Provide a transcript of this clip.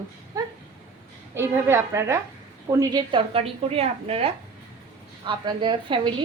হ্যাঁ, এইভাবে আপনারা পনিরের তরকারি করে আপনারা আপনাদের ফ্যামিলি।